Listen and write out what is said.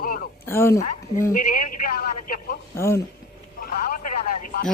అవును. మీరు ఏమిటి కావాలో చెప్పు. అవును. రావద్దు కదా అది.